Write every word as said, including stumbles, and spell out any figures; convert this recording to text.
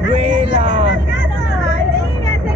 ¡Huela!